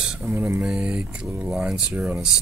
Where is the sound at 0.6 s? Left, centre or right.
Centre.